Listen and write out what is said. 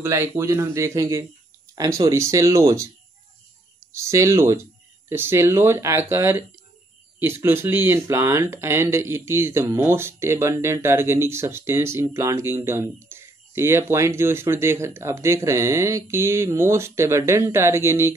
Glycogen हम देखेंगे, I am sorry, cellulose. Cellulose, तो cellulose occur exclusively in plant and it is the most abundant organic substance in plant kingdom. तो यह point जो student आप देख रहे हैं कि most abundant organic.